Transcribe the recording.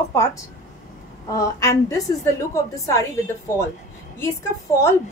Part, and this is the look of the saree with the fall. ये इसका fall.